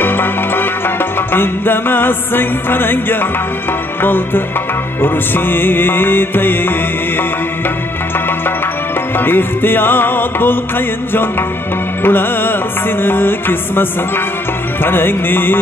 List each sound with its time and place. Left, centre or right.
0.0 s music: left
9.2 s music: left
12.0 s music: left